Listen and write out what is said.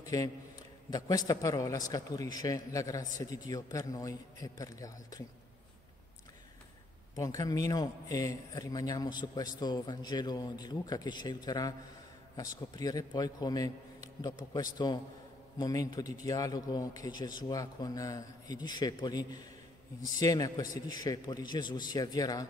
Che da questa parola scaturisce la grazia di Dio per noi e per gli altri. Buon cammino e rimaniamo su questo Vangelo di Luca che ci aiuterà a scoprire poi come dopo questo momento di dialogo che Gesù ha con i discepoli, insieme a questi discepoli Gesù si avvierà.